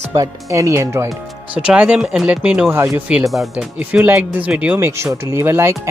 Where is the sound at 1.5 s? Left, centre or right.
Centre.